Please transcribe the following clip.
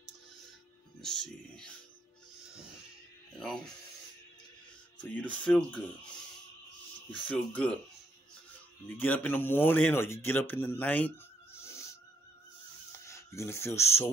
Let me see. You know, for you to feel good. You feel good. When you get up in the morning or you get up in the night, you're going to feel so